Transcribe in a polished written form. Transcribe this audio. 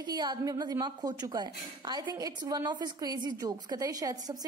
कि ये आदमी अपना दिमाग खो चुका है। I think it's one of his crazy jokes. कहता है शायद सबसे।